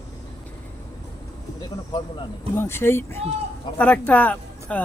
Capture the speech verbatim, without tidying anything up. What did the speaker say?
এটা কোনো ফর্মুলা নেই। এবং সেই তার একটা।